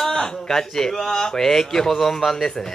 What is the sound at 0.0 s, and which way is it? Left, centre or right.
A man's voice, centre.